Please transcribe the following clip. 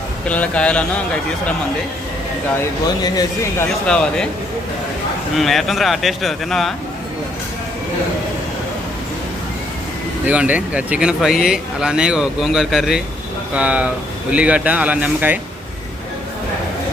పిల్లల కాయలను ఇంకా తీసుకురమ్మంది. ఇంకా ఈ భోజనం చేసేసి ఇంకా తీసుకురావాలి. ఎట్టుందిరా టేస్ట్, తిన్నావా? ఇదిగోండి ఇంకా చికెన్ ఫ్రై, అలానే గోంగూర కర్రీ, ఒక ఉల్లిగడ్డ, అలా నిమ్మకాయ.